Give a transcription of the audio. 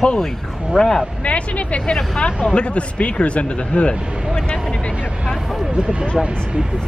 Holy crap. Imagine if it hit a pothole. Look at the speakers under the hood. What would happen if it hit a pothole? Look at the giant speakers.